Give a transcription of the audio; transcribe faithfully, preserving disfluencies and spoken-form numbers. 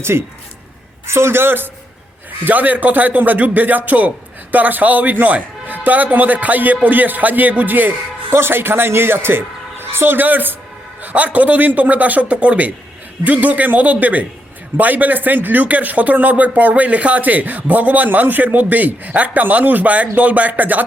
Soldiers, যাদের কথায় তোমরা যুদ্ধে যাচ্ছ তারা স্বাভাবিক নয়। তারা তোমাদের খাইয়ে পড়িয়ে সাজিয়ে গুজিয়ে কসাইখানায় নিয়ে যাচ্ছে। সোলজার্স, আর কতদিন তোমরা দাসত্ব করবে, যুদ্ধকে মদত দেবে? বাইবেলে সেন্ট লিউকের সতেরো নম্বর পর্বে লেখা আছে, ভগবান মানুষের মধ্যেই একটা মানুষ বা এক দল বা একটা জাতি।